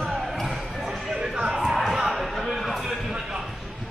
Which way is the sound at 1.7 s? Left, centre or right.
Centre.